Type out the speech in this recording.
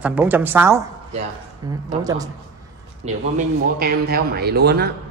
Thành 460. Dạ. Ừ, 400. Nếu mà mình mua kèm theo máy luôn á.